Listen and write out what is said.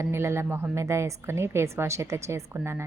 నీళ్ళ మొహం మీద వేసుకుని ఫేస్ వాష్ అయితే చేసుకున్నాను.